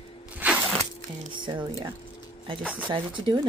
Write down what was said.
And so, yeah, I just decided to do another.